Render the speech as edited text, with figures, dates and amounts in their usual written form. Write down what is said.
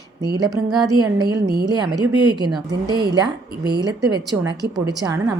നീലഭൃംഗാദി എണ്ണയിൽ നീലയമരി ഉപയോഗിക്കുന്നു. ഇതിൻ്റെ ഇല വെയിലത്ത് വെച്ച് ഉണക്കി പൊടിച്ചാണ്.